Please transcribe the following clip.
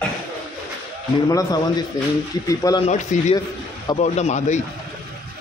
Nirmala Sawant is saying ki people are not serious about the Mhadei.